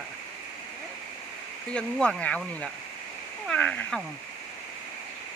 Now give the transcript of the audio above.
คือยังง่วงเหงานี่แหละ ว้าว